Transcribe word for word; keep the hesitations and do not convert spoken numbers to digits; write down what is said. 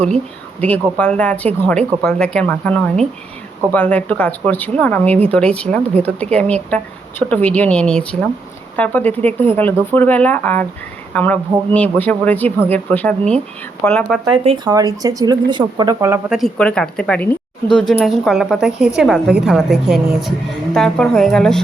তুলি। ওদিকে গোপালদা আছে ঘরে, গোপালদাকে আর মাখানো হয়নি। গোপালদা একটু কাজ করছিল আর আমি ভিতরেই ছিলাম, তো ভেতর থেকে আমি একটা ছোট্ট ভিডিও নিয়ে নিয়েছিলাম। তারপর দেখতে দেখতে হয়ে গেল দুপুরবেলা, আর আমরা ভোগ নিয়ে বসে পড়েছি, ভোগের প্রসাদ নিয়ে। কলা পাতাতেই খাওয়ার ইচ্ছা ছিল, কিন্তু সব কটা কলা পাতা ঠিক করে কাটতে পারিনি। দুজন একজন কলা পাতা খেয়েছে, বাদ বাকি থালাতে খেয়ে নিয়েছি। তারপর হয়ে গেল।